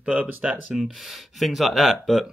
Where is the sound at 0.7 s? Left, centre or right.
Centre.